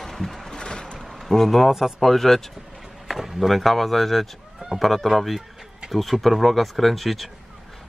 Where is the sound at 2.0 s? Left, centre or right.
Centre.